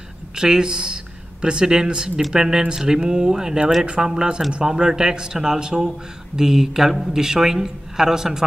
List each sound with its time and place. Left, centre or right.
0.4 s a man's voice: centre
3.8 s a man's voice: right